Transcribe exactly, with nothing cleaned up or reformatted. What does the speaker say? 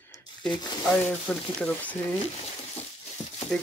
एक I F L की तरफ से। एक।